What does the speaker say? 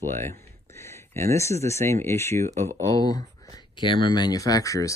And this is the same issue of all camera manufacturers.